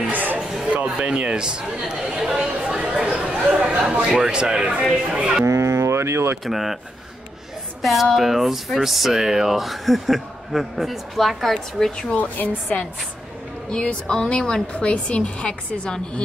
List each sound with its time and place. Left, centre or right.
0.1 s music: right
0.7 s speech: right
5.4 s speech: right
6.4 s speech: centre
7.8 s speech: centre
12.0 s a woman's voice: left
13.7 s a woman's voice: left